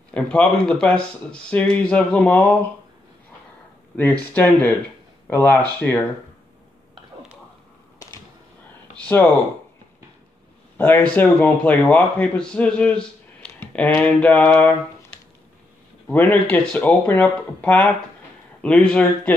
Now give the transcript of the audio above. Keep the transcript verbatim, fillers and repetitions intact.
And probably the best series of them all, the extended of last year. So, like I said, we're gonna play rock, paper, scissors, and uh, winner gets to open up a pack, loser gets